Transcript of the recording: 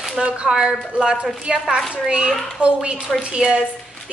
Low carb La Tortilla Factory whole wheat tortillas.